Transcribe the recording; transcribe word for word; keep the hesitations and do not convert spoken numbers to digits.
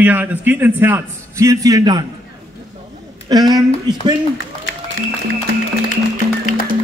Ja, das geht ins Herz. Vielen, vielen Dank. Ähm, ich bin...